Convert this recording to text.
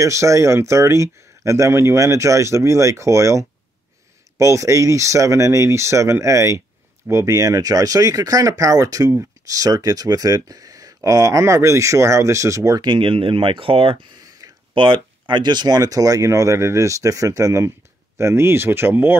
Say on 30, and then when you energize the relay coil, both 87 and 87A will be energized. So you could kind of power two circuits with it. I'm not really sure how this is working in my car, but I just wanted to let you know that it is different than these, which are more